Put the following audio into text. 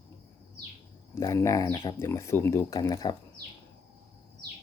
ด้านหน้านะครับ เดี๋ยวมาซูมดูกันนะครับ